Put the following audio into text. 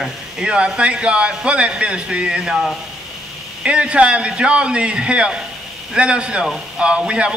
You know, I thank God for that ministry. And anytime that y'all need help, let us know. We have a